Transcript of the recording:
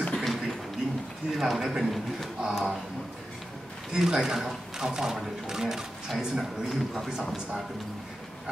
เป็นเกียรติอย่างยิ่งที่เราได้เป็น ที่รายการ Top Form One Day Tour เนี่ยใช้สนามโรยฮิลกอล์ฟรีสอร์ทสปาเป็น